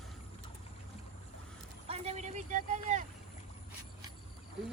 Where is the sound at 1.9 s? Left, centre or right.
Centre.